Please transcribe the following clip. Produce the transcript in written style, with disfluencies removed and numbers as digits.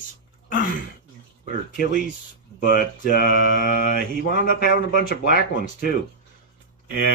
Or Killies, but he wound up having a bunch of black ones too.